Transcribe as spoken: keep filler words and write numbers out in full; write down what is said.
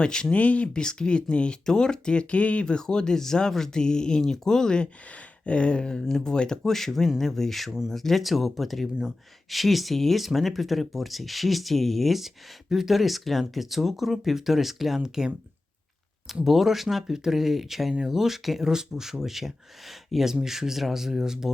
Смачний бісквітний торт, який виходить завжди і ніколи не буває такого, що він не вийшов у нас. Для цього потрібно шість яєць, в мене півтори порції, шість яєць, півтори склянки цукру, півтори склянки борошна, півтори чайної ложки розпушувача. Я змішую зразу його з борошном.